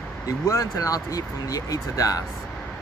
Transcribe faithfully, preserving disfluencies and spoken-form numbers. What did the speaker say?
They weren't allowed to eat from the Eitz Hadas.